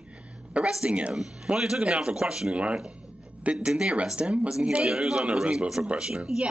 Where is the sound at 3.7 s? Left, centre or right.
Centre.